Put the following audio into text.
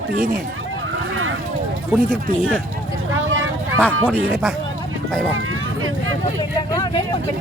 ปีนี่ ผู้นี้จักปี ป่ะ พอดีเลยป่ะ ไปบ่